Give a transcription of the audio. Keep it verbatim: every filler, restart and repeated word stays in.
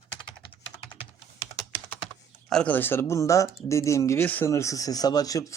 Arkadaşlar, bunda dediğim gibi sınırsız hesap açıp